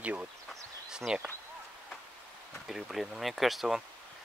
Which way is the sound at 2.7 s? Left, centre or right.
Centre.